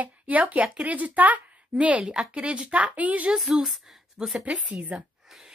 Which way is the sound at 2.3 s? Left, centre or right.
Right.